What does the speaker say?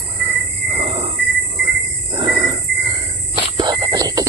Papaligid.